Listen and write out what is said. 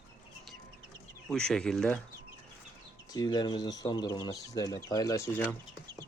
Bu şekilde civcivlerimizin son durumunu sizlerle paylaşacağım.